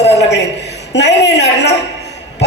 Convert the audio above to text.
करायला मिळेल. नाही मिळणार ना.